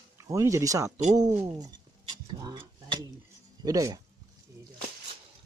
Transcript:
Oh, ini jadi satu. Enggak, lain. Beda ya? Beda.